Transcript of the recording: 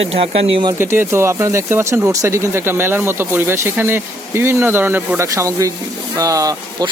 Dhaka new মার্কেটে। তো আপনারা দেখতে পাচ্ছেন রোড সাইডে কিন্তু একটা মেলার মতো পরিবেশ। সেখানে বিভিন্ন ধরনের প্রোডাক্ট সামগ্রী।